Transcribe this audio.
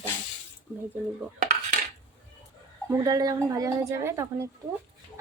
ডাল ভেজে নিব। মুগ ডালটা যখন ভাজা হয়ে যাবে তখন একটু।